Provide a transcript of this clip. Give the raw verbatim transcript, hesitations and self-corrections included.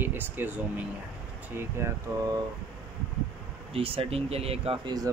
इसकी जूमिंग है, ठीक है। तो रीसेटिंग के लिए काफ़ी।